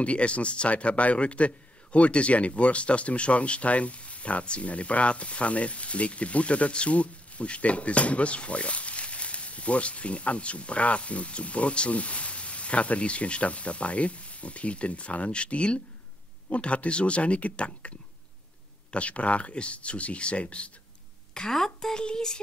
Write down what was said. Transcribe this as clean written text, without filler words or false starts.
Die Essenszeit herbeirückte, holte sie eine Wurst aus dem Schornstein, tat sie in eine Bratpfanne, legte Butter dazu und stellte sie übers Feuer. Die Wurst fing an zu braten und zu brutzeln. Katerlieschen stand dabei und hielt den Pfannenstiel und hatte so seine Gedanken. Da sprach es zu sich selbst. Katerlieschen.